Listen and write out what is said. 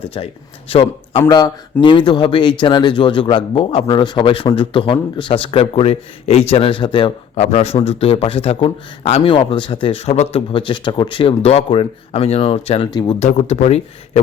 চাই। সো আমরা নিয়মিতভাবে এই চ্যানেলে যোগাযোগ রাখবো। আপনারা সবাই সংযুক্ত হন, সাবস্ক্রাইব করে এই চ্যানেলের সাথে আপনারা সংযুক্ত হয়ে পাশে থাকুন। আমিও আপনাদের সাথে সর্বাত্মকভাবে চেষ্টা করছি এবং দোয়া করেন আমি যেন চ্যানেলটি উদ্ধার করতে পারি।